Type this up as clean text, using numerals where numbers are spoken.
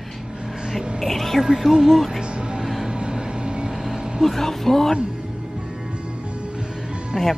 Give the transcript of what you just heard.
And here we go, look. Look how fun. I have